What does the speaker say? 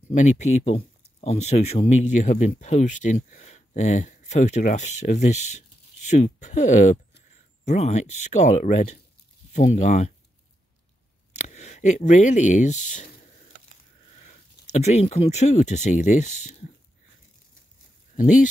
Many people on social media have been posting their photographs of this superb, bright scarlet red fungi. It really is a dream come true to see this. And these